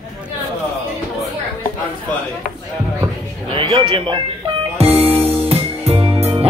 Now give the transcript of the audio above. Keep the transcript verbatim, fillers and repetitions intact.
Oh, boy. I'm funny. There you go, Jimbo.